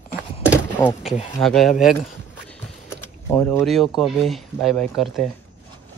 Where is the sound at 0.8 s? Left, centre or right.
Centre.